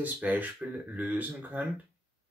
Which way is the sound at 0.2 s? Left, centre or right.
Centre.